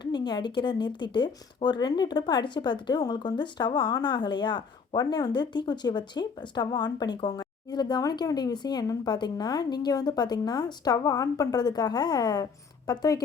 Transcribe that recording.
நீங்கள் அடிக்கிறத நிறுத்திட்டு ஒரு 2 ட்ரிப் அடித்து பார்த்துட்டு உங்களுக்கு வந்து ஸ்டவ் ஆன் ஆகலையா, உடனே வந்து தீக்குச்சியை வச்சு ஸ்டவ் ஆன் பண்ணிக்கோங்க. இதில் கவனிக்க வேண்டிய விஷயம் என்னென்னு பார்த்தீங்கன்னா, நீங்கள் வந்து பார்த்தீங்கன்னா ஸ்டவ் ஆன் பண்ணுறதுக்காக பற்ற வைக்க.